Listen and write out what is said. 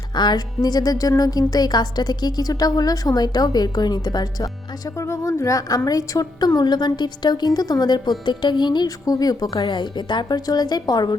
আর নিজেদের জন্য কিন্তু এই কাজটা থেকে কিছুটা হলেও সময়টাও বের করে নিতে পারছো। আশা করবো বন্ধুরা, আমরা এই ছোট্ট মূল্যবান টিপসটাও কিন্তু তোমাদের প্রত্যেকটা গৃহিণীর খুবই উপকারে আসবে। তারপর চলে যাই পরবর্তী।